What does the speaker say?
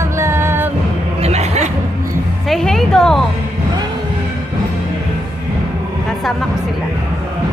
Love. Say hey, Dong. Kasama ko sila.